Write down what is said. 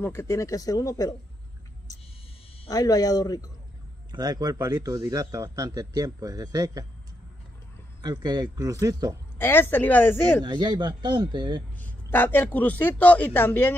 Como que tiene que ser uno, pero ay, lo hallado rico. ¿Sabe cuál palito dilata bastante tiempo? Se seca. El que el crucito. Ese le iba a decir. Allá hay bastante. El crucito y también.